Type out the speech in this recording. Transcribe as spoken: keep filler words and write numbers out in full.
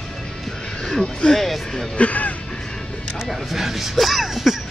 Ass I gotta find this.